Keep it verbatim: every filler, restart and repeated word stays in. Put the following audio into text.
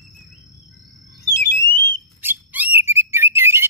(no speech)